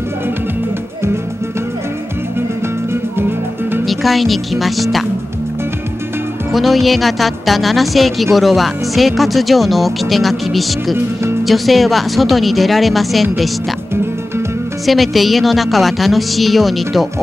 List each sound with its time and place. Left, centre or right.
2.9 s music: right
3.8 s a woman's voice: centre
6.5 s a woman's voice: centre
14.9 s a woman's voice: centre